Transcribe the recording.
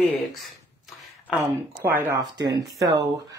Wigs quite often. So